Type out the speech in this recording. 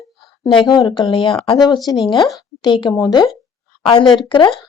நகம் இருக்கு இல்லையா, அதை வச்சு நீங்கள் தேய்க்கும் போது அதில் இருக்கிற